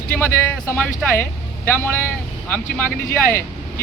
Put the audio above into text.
मध्ये समाविष्ट आहे. त्यामुळे आमची मागणी जी आहे.